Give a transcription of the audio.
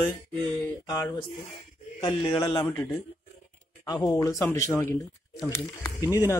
ഈ താഴ്വശത്ത് കല്ലുകളെല്ലാം ഇട്ടിട്ട് ആ ഹോള് സംരക്ഷിതമാക്കിയിട്ടുണ്ട്. സംരക്ഷിക്കും. പിന്നെ ഇതിനകത്ത്.